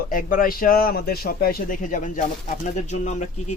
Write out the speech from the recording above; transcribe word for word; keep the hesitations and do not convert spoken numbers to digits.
একবার আইসা আমাদের শপে আইসা দেখে যাবেন যে আপনাদের জন্য আমরা কি কি।